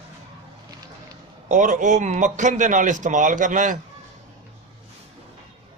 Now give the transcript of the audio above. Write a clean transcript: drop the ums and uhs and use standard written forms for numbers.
اور اوہ مکھن دے نال استعمال کرنا ہے۔